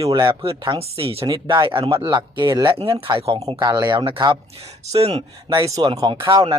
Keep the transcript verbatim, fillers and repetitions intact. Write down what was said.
ดูแลพืชทั้ง สี่ ชนิดได้อนุมัติหลักเกณฑ์และเงื่อนไขของโครงการแล้วนะครับ ซึ่งในส่วนของข้าวนั้น